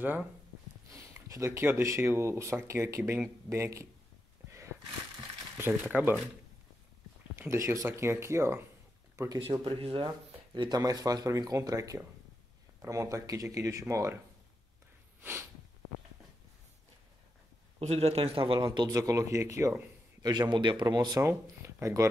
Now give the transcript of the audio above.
Já. Isso daqui, ó, deixei o saquinho aqui bem, bem aqui. Já ele tá acabando. Deixei o saquinho aqui, ó, porque se eu precisar, ele tá mais fácil pra me encontrar aqui, ó. Pra montar kit aqui de última hora. Os hidratantes estavam lá todos, eu coloquei aqui, ó. Eu já mudei a promoção. Agora